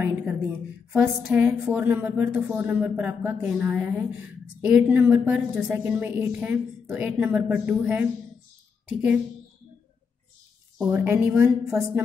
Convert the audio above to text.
Find कर दिए। First है 4 नंबर पर, तो 4 नंबर पर आपका कैन आया है। 8 नंबर पर जो सेकंड में 8 है तो 8 नंबर पर 2 है, ठीक है। और any one first.